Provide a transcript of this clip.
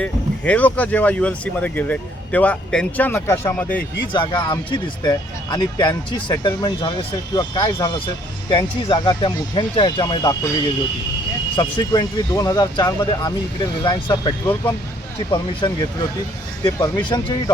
हे लोक जेव्हा ULCमध्ये गेले तेव्हा त्यांच्या नकाशामध्ये ही जागा आमची दिसते आणि त्यांची सेटलमेंट झाली असेल किंवा काय झालं असेल, त्यांची जागा त्या मुठ्यांच्या ह्याच्यामध्ये दाखवली गेली होती. सबसिक्वेंटली 2004मध्ये आम्ही इकडे रिलायन्सचा पेट्रोल पंपची परमिशन घेतली होती. ते परमिशनचेही.